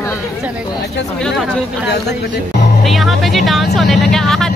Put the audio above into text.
चले। तो यहाँ पे जी डांस होने लगा। आहद।